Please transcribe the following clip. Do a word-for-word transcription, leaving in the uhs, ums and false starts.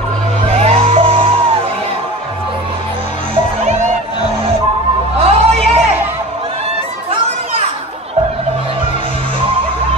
Yeah, yeah. Oh, yeah! Call it a while.